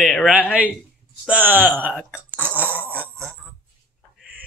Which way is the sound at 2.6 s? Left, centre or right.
Right.